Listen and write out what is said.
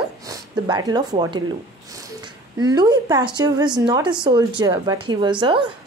The Battle of Waterloo. Louis Pasteur was not a soldier, but he was a